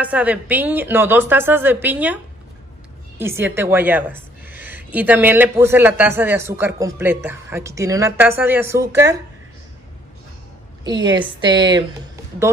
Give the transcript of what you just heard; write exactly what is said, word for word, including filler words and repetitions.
Taza de piña, no, dos tazas de piña y siete guayabas. Y también le puse la taza de azúcar completa. Aquí tiene una taza de azúcar y este, dos.